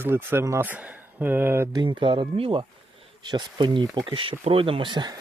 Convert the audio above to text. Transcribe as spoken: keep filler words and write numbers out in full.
Це в нас е, динька Радміла. Зараз по ній поки що пройдемося.